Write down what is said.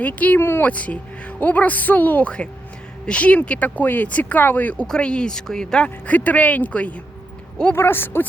Які емоції, образ Солохи, жінки такої цікавої української, да, хитренької, образ.